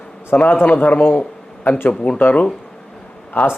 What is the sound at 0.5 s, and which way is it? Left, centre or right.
Speech, left.